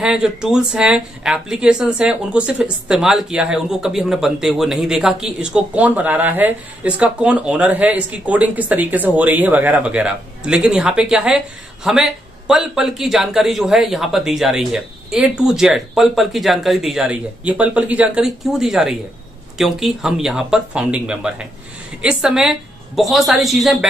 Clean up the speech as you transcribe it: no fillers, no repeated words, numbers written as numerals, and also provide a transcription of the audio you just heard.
हैं, जो टूल्स हैं, एप्लीकेशंस हैं, उनको सिर्फ इस्तेमाल किया है, उनको कभी हमने बनते हुए नहीं देखा कि इसको कौन बना रहा है, इसका कौन ओनर है, इसकी कोडिंग किस तरीके से हो रही है वगैरह वगैरह। लेकिन यहाँ पे क्या है, हमें पल पल की जानकारी जो है यहाँ पर दी जा रही है, A to Z पल पल की जानकारी दी जा रही है। ये पल पल की जानकारी क्यों दी जा रही है? क्योंकि हम यहाँ पर फाउंडिंग मेंबर हैं। इस समय बहुत सारी चीजें।